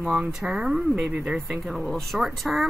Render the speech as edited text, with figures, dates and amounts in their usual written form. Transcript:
Long term. Maybe they're thinking a little short term.